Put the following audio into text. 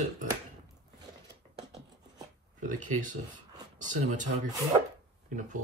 But for the case of cinematography, I'm gonna pull.